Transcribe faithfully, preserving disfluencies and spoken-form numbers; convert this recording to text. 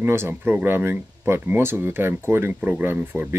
And programming, but most of the time coding programming for.